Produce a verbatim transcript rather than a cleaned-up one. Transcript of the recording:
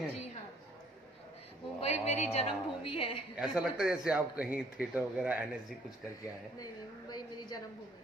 जी हाँ, मुंबई मेरी जन्मभूमि है। ऐसा लगता है जैसे आप कहीं थिएटर वगैरह N S D कुछ करके आए हैं। नहीं नहीं, मुंबई मेरी जन्मभूमि।